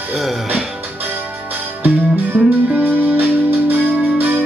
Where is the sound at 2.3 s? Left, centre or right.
Right.